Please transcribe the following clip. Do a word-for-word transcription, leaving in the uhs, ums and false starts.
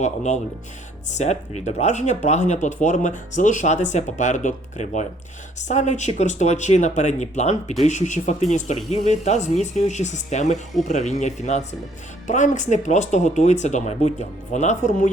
Оновлення. Це відображення прагнення платформи залишатися попереду кривої, ставлячи користувачі на передній план, підвищуючи ефективність торгівлі та зміцнюючи системи управління фінансами. Primex не просто готується до майбутнього, вона формує.